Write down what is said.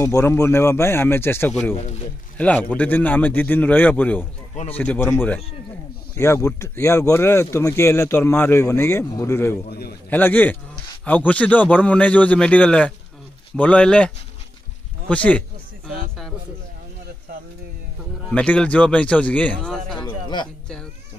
ବ୍ରହ୍ମପୁର ନେବା ପାଇଁ ଆମେ ଚେଷ୍ଟା କରିବୁ, ହେଲା। ଗୋଟେ ଦିନ ଆମେ 2 ଦିନ ରହିବାକୁ ପଡ଼ିବ ସେଠି ବ୍ରହ୍ମପୁରରେ। ୟା ଗୋଟେ ୟାର ଘରେ ତୁମେ କିଏ ହେଲେ ତୋର ମା ରହିବ ନାଇଁ କି ବୁଢ଼ୀ ରହିବ, ହେଲା କି? ଆଉ ଖୁସି ତ? ବ୍ରହ୍ମପୁର ନେଇଯିବ ଯେ ମେଡ଼ିକାଲରେ ଭଲ ହେଲେ ଖୁସି। ମେଡ଼ିକାଲ ଯିବା ପାଇଁ ଇଚ୍ଛା ହଉଛି କି?